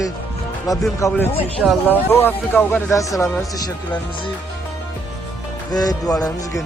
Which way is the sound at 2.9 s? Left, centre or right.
Left.